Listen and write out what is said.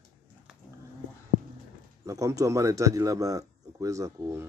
Na kwa mtu ambaye anahitaji labda kuweza.